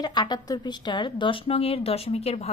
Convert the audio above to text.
78 পৃষ্ঠার 10 নংয়ের দশমিকের ভাগ।